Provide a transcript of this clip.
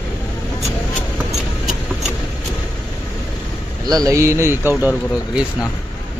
ಎಲ್ಲ ಲೈನು ಇಕ್ಕೌಟವ್ರು ಗುರು ಗ್ರೀಸ್ನ.